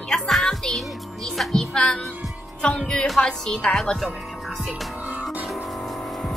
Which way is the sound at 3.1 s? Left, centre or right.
Centre.